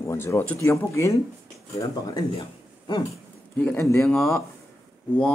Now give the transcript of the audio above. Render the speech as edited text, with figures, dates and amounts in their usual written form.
1 0. Chutiang bawkin he lampang kan en leh ang. Hi kan en leh anga.